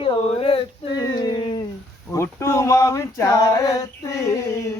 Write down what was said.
ഓരത്ത് ഒട്ടുമാവിൻ ചാരത്ത്.